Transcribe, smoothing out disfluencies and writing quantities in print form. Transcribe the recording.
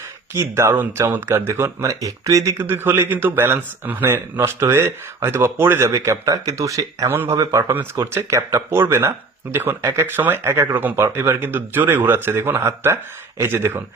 কি দারুণ চমৎকার। দেখুন, মানে একটু এদিক ওদিক হলে কিন্তু ব্যালেন্স মানে নষ্ট হয়ে হয়তো বা পড়ে যাবে ক্যাপটা, কিন্তু সে এমনভাবে পারফরমেন্স করছে ক্যাপটা পড়বে না। দেখুন এক এক সময় এক এক রকম, এবার কিন্তু জোরে ঘোরাচ্ছে দেখুন হাতটা, এই যে দেখুন।